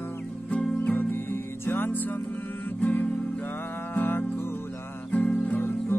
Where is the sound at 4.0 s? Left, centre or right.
Left.